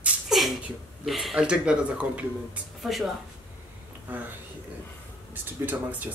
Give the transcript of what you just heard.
Thank you. I'll take that as a compliment. For sure. Distribute amongst yourself.